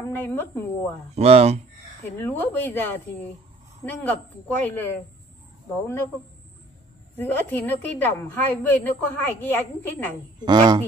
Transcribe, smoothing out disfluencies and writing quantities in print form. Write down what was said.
Năm nay mất mùa. Vâng. Thì lúa bây giờ thì nó ngập quay là bảo nó có, giữa thì nó cái đồng hai bên nó có hai cái ánh thế này.